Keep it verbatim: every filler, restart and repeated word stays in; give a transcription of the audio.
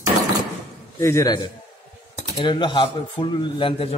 এই যে রাইডার, এটা হলো হাফ ফুল লেন্থের জন্য।